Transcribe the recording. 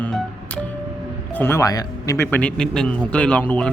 คงไม่ไหวอ่ะนี่ไปนิดนึงผมก็เลยลองดู